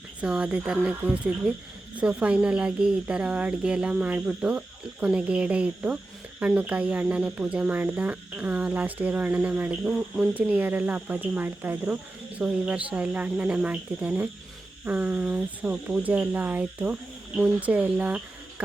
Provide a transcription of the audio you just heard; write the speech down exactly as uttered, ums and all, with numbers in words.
So ಅದೇ ಥರನೇ ಕೂರಿಸಿದ್ವಿ. So ಫೈನಲಾಗಿ ಈ ಥರ ಅಡುಗೆ ಎಲ್ಲ ಮಾಡಿಬಿಟ್ಟು ಕೊನೆಗೆ ಎಡೆ ಇಟ್ಟು ಹಣ್ಣು ಕಾಯಿ ಅಣ್ಣನೇ ಪೂಜೆ ಮಾಡ್ದ. ಲಾಸ್ಟ್ ಇಯರು ಅಣ್ಣನೇ ಮಾಡಿದ್ರು, ಮುಂಚಿನ ಇಯರೆಲ್ಲ ಅಪ್ಪಾಜಿ ಮಾಡ್ತಾಯಿದ್ರು. ಸೊ ಈ ವರ್ಷ ಎಲ್ಲ ಅಣ್ಣನೇ ಮಾಡ್ತಿದ್ದಾನೆ. ಸೊ ಪೂಜೆ ಎಲ್ಲ ಆಯಿತು. ಮುಂಚೆ ಎಲ್ಲ.